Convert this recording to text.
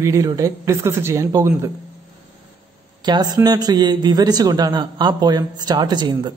വീഡിയോയിലൂടെ ഡിസ്കസ് ചെയ്യാൻ പോകുന്നത്. കാസുറിന ട്രീയെ വിവരിച്ചുകൊണ്ടാണ് ആ പോയം സ്റ്റാർട്ട് ചെയ്യുന്നത്.